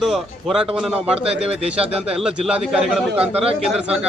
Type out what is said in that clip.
ಹೋರಾಟವನ್ನು ನಾವು ಮಾಡ್ತಾ ಇದ್ದೇವೆ ದೇಶಾದ್ಯಂತ ಎಲ್ಲ ಜಿಲ್ಲಾಧಿಕಾರಿಗಳ ಮುಖಾಂತರ ಕೇಂದ್ರ ಸರ್ಕಾರ.